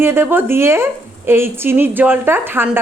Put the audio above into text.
দিয়ে দেবো, দিয়ে এই চিনির জলটা ঠান্ডা।